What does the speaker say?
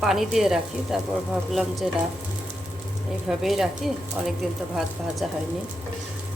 পানি দিয়ে রাখি, তারপর ভাবলাম যে না, এইভাবেই রাখি, অনেকদিন তো ভাত ভাজা হয়নি।